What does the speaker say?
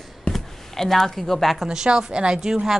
And now it can go back on the shelf, and I do have